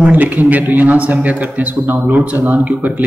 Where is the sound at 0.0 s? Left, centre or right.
Right.